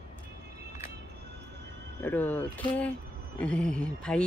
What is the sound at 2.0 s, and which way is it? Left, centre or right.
Speech, centre.